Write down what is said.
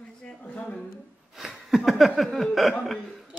他们。